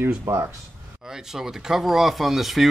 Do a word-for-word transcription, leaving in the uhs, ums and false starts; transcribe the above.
Fuse box. All right, so with the cover off on this fuse